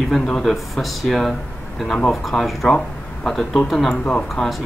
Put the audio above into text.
Even though the first year the number of cars dropped, but the total number of cars